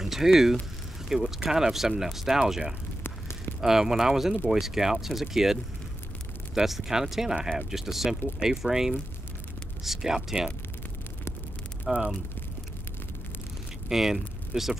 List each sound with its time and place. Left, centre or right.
0.0 s speech: centre
3.0 s a sound: left
3.6 s speech: centre
11.9 s speech: centre
13.8 s speech: centre